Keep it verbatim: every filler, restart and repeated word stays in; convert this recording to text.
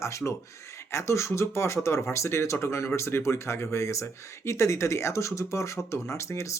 আসলো, এত সুযোগ পাওয়া সত্ত্বেও, আর ভার্সিটির চট্টগ্রাম ইউনিভার্সিটির পরীক্ষা আগে হয়ে গেছে, ইত্যাদি ইত্যাদি, এত সুযোগ পাওয়ার সত্ত্বেও নার্সিংয়ের।